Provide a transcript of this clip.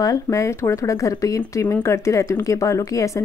बाल। मैं थोड़ा थोड़ा घर पे ही ट्रिमिंग करती रहती हूँ उनके बालों की, ऐसा।